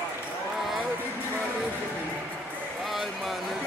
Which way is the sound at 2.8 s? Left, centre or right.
Centre.